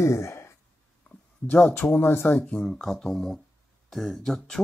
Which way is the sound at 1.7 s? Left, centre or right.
Left.